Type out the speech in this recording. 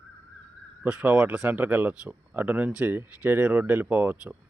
Pushpa hotel సెంటర్కి వెళ్ళొచ్చు. అటు నుంచి స్టేడియం రోడ్డు వెళ్ళిపోవచ్చు.